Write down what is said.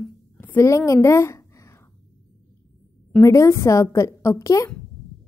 Filling in the middle circle. Okay.